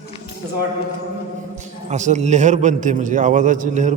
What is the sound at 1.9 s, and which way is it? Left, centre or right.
A man's voice, right.